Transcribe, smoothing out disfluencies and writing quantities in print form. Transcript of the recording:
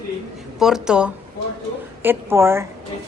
42 84.